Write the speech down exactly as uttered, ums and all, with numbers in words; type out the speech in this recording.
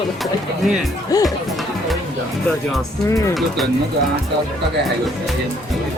ねえ。いただきます。就等那个啊，大大概还有时间。